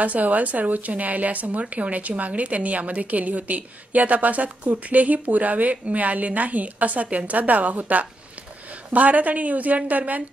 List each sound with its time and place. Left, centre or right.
0.0 s a woman's voice: right